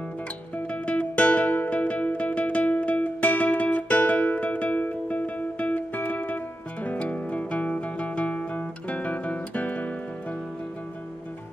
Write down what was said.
(no speech)